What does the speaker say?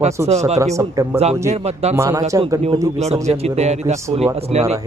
पासून 17 सप्टेंबर रोजी मानाच्या गणपती विसर्जन मिरवणुकीस सुरुवात होणार आहे.